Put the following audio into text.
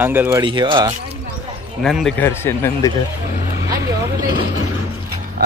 આંગણવાડી છે આ નંદઘર છે, નંદઘર.